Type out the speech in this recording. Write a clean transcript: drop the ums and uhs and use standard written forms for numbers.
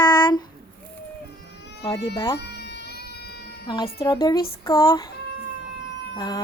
O, di ba? Mga strawberries ko.